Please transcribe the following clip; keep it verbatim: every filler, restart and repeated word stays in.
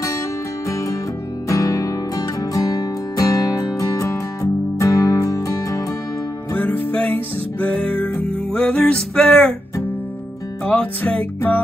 When her face is bare and the weather's fair, I'll take my